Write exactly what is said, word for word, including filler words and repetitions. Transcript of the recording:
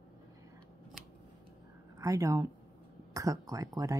I don't cook like what I